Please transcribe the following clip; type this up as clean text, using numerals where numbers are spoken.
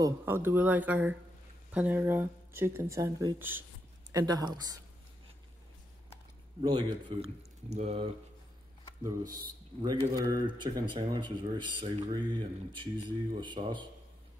How do we like our Panera chicken sandwich in the house? Really good food. The regular chicken sandwich is very savory and cheesy with sauce.